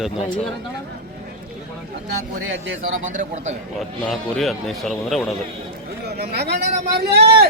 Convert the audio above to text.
14,000. 14.5, 15,000 ಬಂದ್ರೆ ಕೊಡ್ತೇವೆ. 14.5, 15,000 ಬಂದರೆ ಬಿಡೋದು.